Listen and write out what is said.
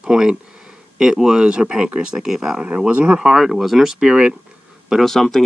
Point, it was her pancreas that gave out on her. It wasn't her heart, it wasn't her spirit, but it was something.